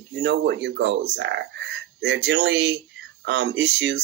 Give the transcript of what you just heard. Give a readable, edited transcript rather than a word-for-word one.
You know what your goals are. They're generally issues.